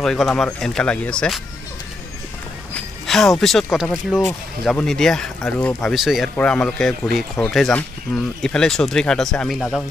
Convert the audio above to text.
হৈ গ'ল আমাৰ, এনেকা লাগি আছে। হা, অফিচত কথা পাতিলোঁ, যাব নিদিয়ে আৰু ভাবিছোঁ ইয়াৰ পৰা আমালোকে ঘূৰি ঘৰতে যাম। ইফালে চৌধুৰী ঘাট আছে, আমি নাযাওঁ।